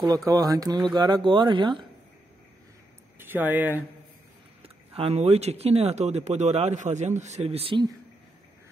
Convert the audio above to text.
Colocar o arranque no lugar agora já. Já é à noite aqui, né? Eu tô depois do horário fazendo servicinho.